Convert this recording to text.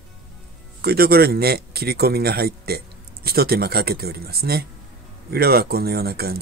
こういうところにね、切り込みが入って、ひと手間かけておりますね。裏はこのような感じ。